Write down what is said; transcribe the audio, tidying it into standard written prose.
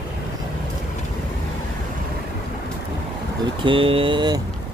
이렇게.